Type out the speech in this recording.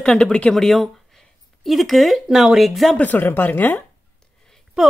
கண்டுபிடிக்க முடியும்? இதுக்கு நான் ஒரு எக்ஸாம்பிள் சொல்கிறேன் பாருங்கள். இப்போ